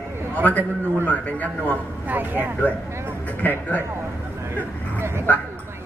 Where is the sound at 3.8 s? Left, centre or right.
Right.